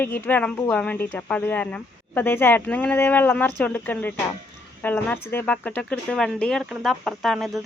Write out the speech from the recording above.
കഴുകിയിട്ട് വേണം പോകാൻ വേണ്ടിയിട്ട്. അപ്പോൾ അത് കാരണം അപ്പോൾ അതേ ചേട്ടൻ ഇങ്ങനെ അതേ വെള്ളം നിറച്ചുകൊണ്ട് നിൽക്കുന്നുണ്ട് കേട്ടോ. വെള്ളം നിറച്ചത് ബക്കറ്റൊക്കെ എടുത്ത് വണ്ടി കിടക്കുന്നത് അപ്പുറത്താണ്. ഇത്.